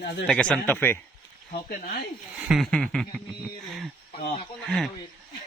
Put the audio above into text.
Taga Santa Fe. How can I? Pag ako nakatawid.